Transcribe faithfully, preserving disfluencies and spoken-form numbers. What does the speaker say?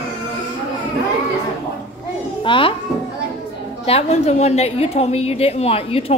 Huh? That one's the one that you told me you didn't want. You told